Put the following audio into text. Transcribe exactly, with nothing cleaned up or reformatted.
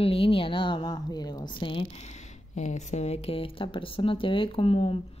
Línea nada más, Virgo, ¿sí? Eh, se ve que esta persona te ve como